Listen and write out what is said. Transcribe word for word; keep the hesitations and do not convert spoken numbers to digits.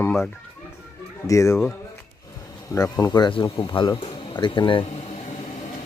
Number দিয়ে দেবো, আপনারা ফোন করে আসুন, খুব ভালো। আর এখানে।